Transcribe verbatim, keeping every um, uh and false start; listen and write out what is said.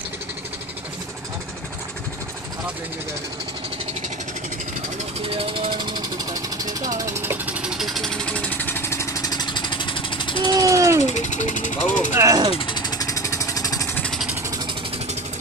খারাপ ল্যাঙ্গুয়েজ। আমাকে আমার মতো থাকতে দাও, নিজেকে নিজে। বাবু।